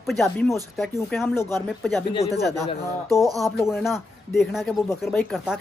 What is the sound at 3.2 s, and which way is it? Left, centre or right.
Speech, centre.